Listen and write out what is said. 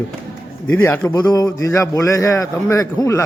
દીદી, આટલું બધું જીજા બોલે છે, તમને શું લાગે?